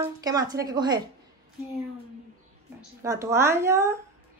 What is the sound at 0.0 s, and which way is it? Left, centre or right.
Speech, centre.